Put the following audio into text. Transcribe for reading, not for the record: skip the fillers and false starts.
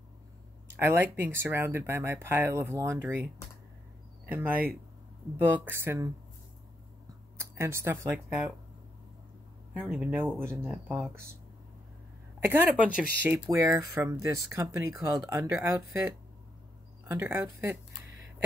I like being surrounded by my pile of laundry and my books and stuff like that. I don't even know what was in that box. I got a bunch of shapewear from this company called Underoutfit. Underoutfit.